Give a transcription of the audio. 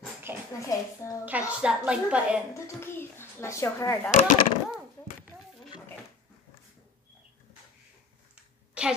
Okay, so catch that like button. The doggy. Let's show her. No. Okay. Catch.